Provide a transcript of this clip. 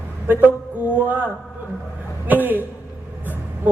ไม่ต้องกลัว นี่